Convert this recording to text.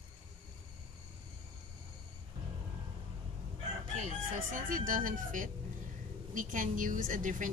Okay, so since it doesn't fit, we can use a different